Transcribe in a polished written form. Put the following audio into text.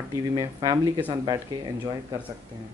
TV में family के साथ बैठ के एंजॉय कर सकते हैं।